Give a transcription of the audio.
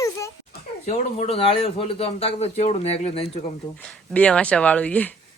ચેવડું મોટું નાળિયેર સોલી તો આમ તાક તો ચેવડું નીકળ્યું નહીં ચુકમ તું. બે આશા વાળું એ.